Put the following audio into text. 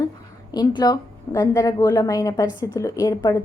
ఇంట్లో గందరగోళమైన పరిస్థితులు ఏర్పడుతాయి.